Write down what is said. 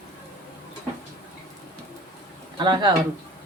அழகாக வரும்.